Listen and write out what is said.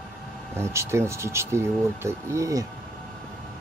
14,4 вольта и